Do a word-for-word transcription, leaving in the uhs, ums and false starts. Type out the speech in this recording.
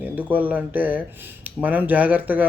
ఎందువల్ల అంటే మనం జాగ్రత్తగా.